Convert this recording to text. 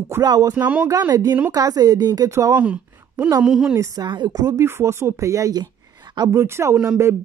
Kuro a wɔ so na mo Ghana din no, mo kaa sɛ yɛ din ketewa wɔ ho. Mo na mo hu ne saa. Ekuro bi foɔ so pɛ yɛayɛ. Aburokyire a wonam baabi.